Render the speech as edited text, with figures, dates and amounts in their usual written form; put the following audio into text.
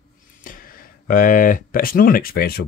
But it's not an expensive